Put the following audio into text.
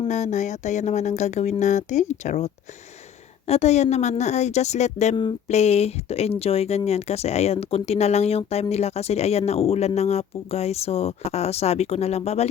Nanay. At ayan naman ang gagawin natin. Charot. At ayan naman, I just let them play to enjoy, ganyan. Kasi ayan, kunti na lang yung time nila kasi ayan, nauulan na nga po, guys. So, sabi ko na lang, babalik.